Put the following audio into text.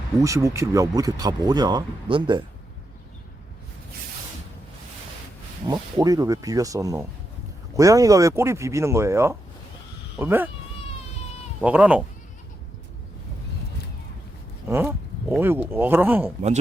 55kg. 야, 뭐 이렇게 다 뭐냐? 뭔데? 뭐? 꼬리를 왜 비볐었노? 고양이가 왜 꼬리 비비는 거예요? 얼마? 와 그라노? 어? 어이구, 와 그라노? 만져.